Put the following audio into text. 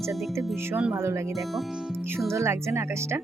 দেখতে ভীষণ ভালো লাগে। দেখো সুন্দর লাগছে না আকাশটা।